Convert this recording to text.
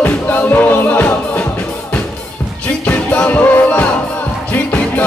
Lola, Chiquita Lola, Chiquita.